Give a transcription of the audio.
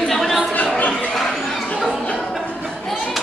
No one else.